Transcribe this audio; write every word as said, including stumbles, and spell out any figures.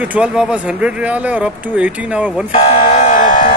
Twelve hours hundred riyal है और up to eighteen hour one fifty riyal और up to.